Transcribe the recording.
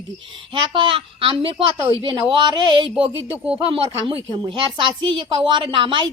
হ্যাঁ কয় আম্মের কথা হইবে না, ওরে এই বগির কোফা মোর খামুই খামুই। হ্যাঁ চাচি ইয়ে কয় ওরে নামাই।